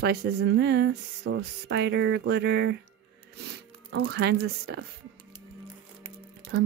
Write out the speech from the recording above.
Slices in this, little spider glitter, all kinds of stuff.